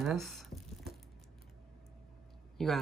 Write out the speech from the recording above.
You